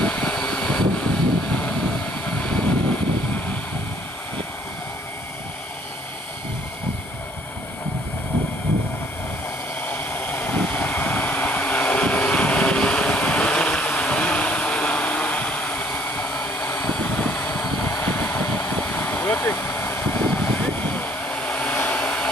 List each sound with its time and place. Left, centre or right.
0.0 s vehicle: centre
9.8 s vehicle: centre
18.0 s vehicle: left